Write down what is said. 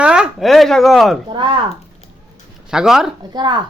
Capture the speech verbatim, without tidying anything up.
এই সাগর। কারা? সাগর। কারা?